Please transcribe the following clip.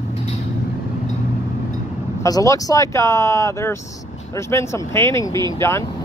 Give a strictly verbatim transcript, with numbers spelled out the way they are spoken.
'Cause it looks like uh, there's, there's been some painting being done.